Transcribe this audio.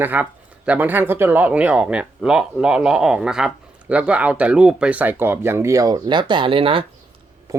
นะครับ แต่บางท่านเขาจะเลาะตรงนี้ออกเนี่ยเลาะเลาะเลาะออกนะครับ แล้วก็เอาแต่รูปไปใส่กรอบอย่างเดียว แล้วแต่เลยนะ ผม